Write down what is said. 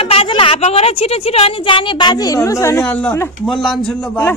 बाजेलाई हापा गर छिटो छिटो अनि जाने बाजे हेर्नुहोस् न। म लान्छु ल।